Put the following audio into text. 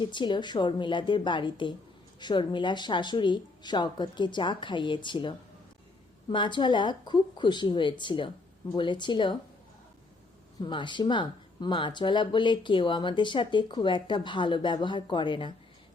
এসেছিল শর্মিলাদের বাড়িতে। শর্মিলার শাশুড়ি শওকতকে চা খাইয়েছিল। মাছওয়ালা খুব খুশি হয়েছিল, বলেছিল, মাসিমা, মাছওয়ালা বলে কেউ আমাদের সাথে খুব একটা ভালো ব্যবহার করে না।